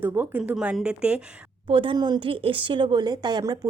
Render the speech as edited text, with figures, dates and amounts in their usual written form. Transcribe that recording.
দেবো, কিন্তু মানডেতে প্রধানমন্ত্রী এসেছিলো বলে তাই আমরা।